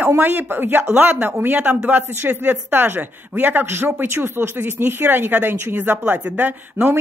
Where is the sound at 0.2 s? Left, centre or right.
Right.